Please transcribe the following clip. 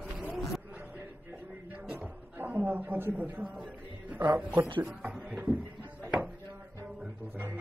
あ、こっちこっち。あ、こっち。ありがとうございます。